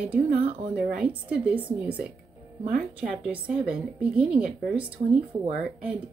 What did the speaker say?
I do not own the rights to this music. Mark chapter 7, beginning at verse 24 and